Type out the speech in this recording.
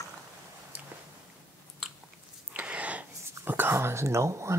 Because no one